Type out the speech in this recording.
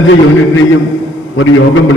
യൂണിറ്റിനെയും ഒരു യോഗം.